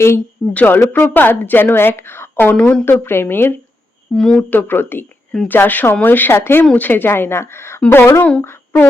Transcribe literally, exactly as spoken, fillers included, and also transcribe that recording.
এই জলপ্রপাত যেন এক অনন্ত প্রেমের মূর্ত প্রতীক, যা সময়ের সাথে মুছে যায় না, বরং।